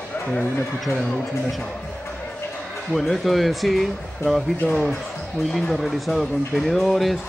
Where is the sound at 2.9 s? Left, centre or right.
Centre.